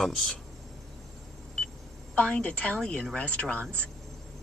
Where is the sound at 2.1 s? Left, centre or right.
Centre.